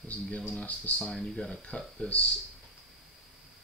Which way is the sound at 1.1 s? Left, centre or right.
Centre.